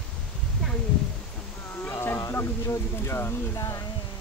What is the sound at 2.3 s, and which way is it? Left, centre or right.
Speech, left.